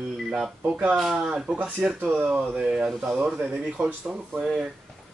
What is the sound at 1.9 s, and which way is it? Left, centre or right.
Speech, right.